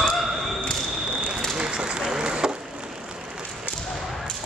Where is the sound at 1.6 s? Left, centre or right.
Right.